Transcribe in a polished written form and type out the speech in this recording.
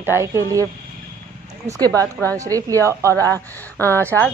मिठाई के लिए। उसके बाद कुरान शरीफ लिया और शाह।